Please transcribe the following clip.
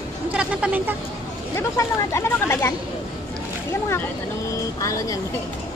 Ang sarap ng paminta. Buksan mo nga ito. Ay, meron ka ba dyan? Bigyan mo nga ako. Kahit anong palo niyan.